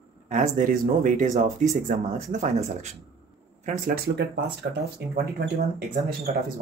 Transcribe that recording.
as there is no weightage of these exam marks in the final selection. Friends, let's look at past cutoffs. In 2021, examination cutoff is